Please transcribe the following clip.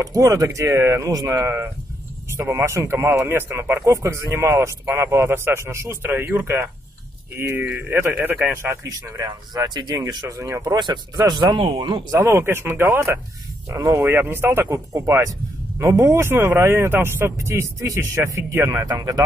Города, где нужно, чтобы машинка мало места на парковках занимала, чтобы она была достаточно шустрая, юркая. И это, конечно, отличный вариант. За те деньги, что за нее просят. Даже за новую. Ну, за новую, конечно, многовато. Новую я бы не стал такую покупать. Но бэушную в районе там 650 тысяч офигенная. Там.